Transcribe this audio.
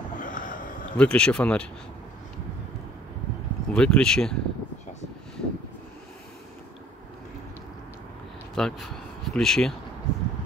Выключи фонарь. Выключи. Сейчас. Так, включи.